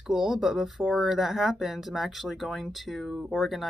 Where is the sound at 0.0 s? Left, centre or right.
Centre.